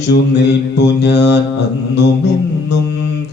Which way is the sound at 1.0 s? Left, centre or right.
Left.